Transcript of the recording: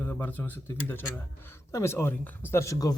Za bardzo niestety widać, ale tam jest o-ring. Wystarczy go